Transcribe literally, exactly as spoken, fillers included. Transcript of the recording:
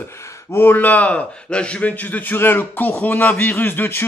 Oh là, la Juventus de Turin, le coronavirus de Turin.